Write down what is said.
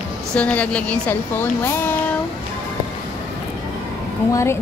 So, nalaglag yung cellphone. Wow! Kung wari.